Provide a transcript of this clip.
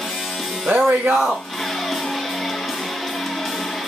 There we go.